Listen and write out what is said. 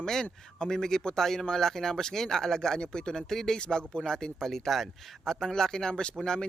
Mamimigay po tayo ng mga lucky numbers ngayon. Aalagaan niyo po ito ng 3 days bago po natin palitan. At ang lucky numbers po namin